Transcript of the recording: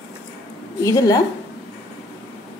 இதில்.